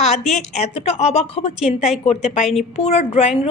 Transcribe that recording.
দিয়ে এতটা অবাক হব চিন্তাই করতে পারিনি। পুরো ড্রয়িং।